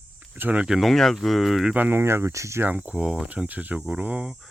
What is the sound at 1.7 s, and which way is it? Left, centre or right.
Speech, right.